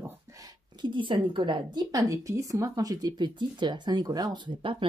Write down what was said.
Qui dit Saint-Nicolas dit pain d'épices. Moi, quand j'étais petite, à Saint-Nicolas, on ne se fait pas plein.